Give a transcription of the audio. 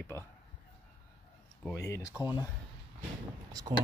Go ahead in this corner. This corner.